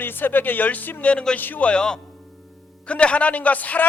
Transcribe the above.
이 새벽에 열심 내는 건 쉬워요. 근데 하나님과 살아.